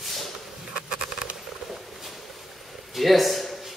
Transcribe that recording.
Yes.